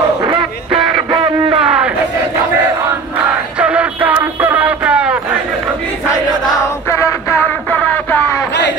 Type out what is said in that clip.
রক্তের বন্যায় তেলের দাম কমায় দাও, তেলের দাম কমায় দাও।